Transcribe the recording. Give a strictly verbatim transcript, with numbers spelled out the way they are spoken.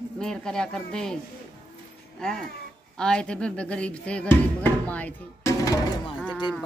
मेहर करया कर दे। हैं आए थे बेबे, गरीब थे, गरीब घर में आए थे। हाँ।